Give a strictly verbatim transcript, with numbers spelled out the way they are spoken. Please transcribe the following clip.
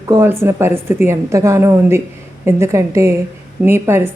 ఎదుర్కోవాల్సిన పరిస్థితి ఎంతగానో ఉంది. ఎందుకంటే నీ పరిస్థితి.